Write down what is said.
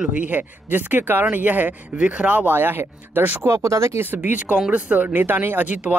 हुई है, जिसके कारण यह बिखराव आया है। दर्शकों, आपको बता दें कि इस बीच कांग्रेस नेता ने अजीत पवार।